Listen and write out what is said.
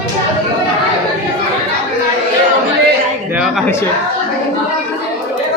देवा काय विषय?